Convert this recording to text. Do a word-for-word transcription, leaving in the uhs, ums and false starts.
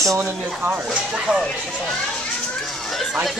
Chilling in your car. What car? What car? I